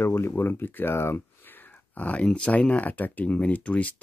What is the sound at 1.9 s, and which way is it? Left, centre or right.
Speech, centre.